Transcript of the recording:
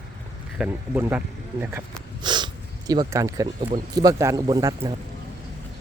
เขื่อนอุบลรัตน์นะครับ ที่ว่าการเขื่อนอุบลที่ว่าการอุบลรัตน์นะครับ